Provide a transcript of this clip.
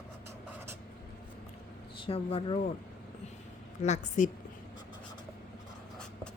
ชวโรจน์ หลักสิบ